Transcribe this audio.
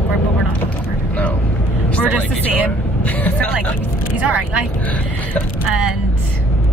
But we're not awkward. No. We're just the same. So like, he's alright, like, and.